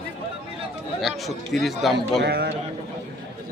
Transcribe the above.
130 দাম বলে।